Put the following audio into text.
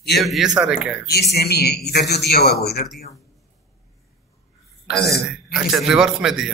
ये सारे क्या है? ये सेम ही है, इधर जो दिया हुआ है वो इधर दिया हुआ है। नहीं, अच्छा, रिवर्स में दिया।